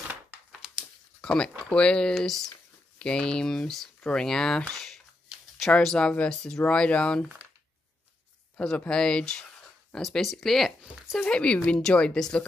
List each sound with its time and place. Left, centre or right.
1.2 s speech: centre
4.7 s a sound: centre
5.8 s speech: centre
8.5 s speech: centre